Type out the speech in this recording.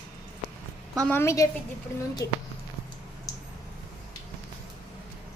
మా మమ్మీ చెప్పింది ఇప్పుడు నుంచి.